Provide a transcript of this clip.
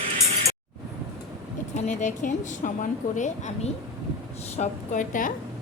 এখানে দেখেন সমান করে আমি সব কয়টা।